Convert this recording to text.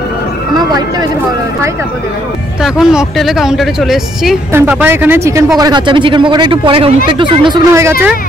আমার হোয়াইটটা বেশি ভালো লাগে, খাই তারপর দেবো। তো এখন মকটেলের কাউন্টারে চলে এসেছি। কারণ পাপা এখানে চিকেন পকোড়া খাচ্ছে, আমি চিকেন পকোড়া একটু পরে খাবো, মুখটা একটু শুকনো শুকনো হয়ে গেছে।